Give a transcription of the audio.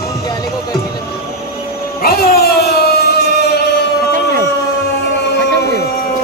खत्म।